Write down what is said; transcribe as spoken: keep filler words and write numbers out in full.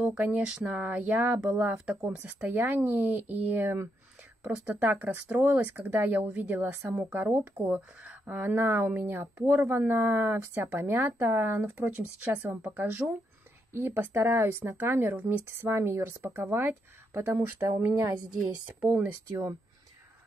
Конечно, я была в таком состоянии и просто так расстроилась, когда я увидела саму коробку. Она у меня порвана, вся помята. Но, впрочем, сейчас я вам покажу и постараюсь на камеру вместе с вами ее распаковать, потому что у меня здесь полностью